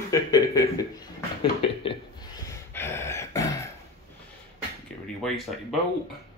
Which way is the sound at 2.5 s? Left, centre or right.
Centre.